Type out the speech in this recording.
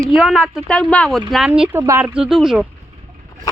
Miliona to tak mało, dla mnie to bardzo dużo.